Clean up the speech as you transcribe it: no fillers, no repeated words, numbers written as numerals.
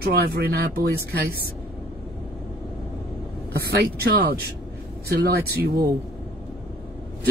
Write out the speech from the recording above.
Driver in our boy's case. A fake charge to lie to you all.